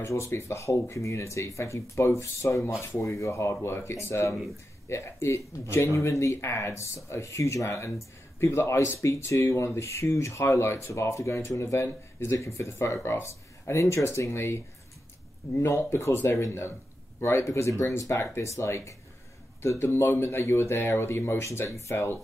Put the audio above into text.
I should also speak for the whole community. Thank you both so much for all of your hard work. It genuinely adds a huge amount. And people that I speak to, one of the huge highlights of after going to an event is looking for the photographs. And interestingly, not because they're in them, right? Because it brings back this, like, the moment that you were there or the emotions that you felt.